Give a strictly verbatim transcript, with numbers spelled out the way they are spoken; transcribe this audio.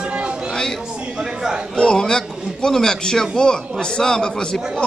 Aí, porra, o Meco, quando o Meco chegou no samba, eu falei assim, porra,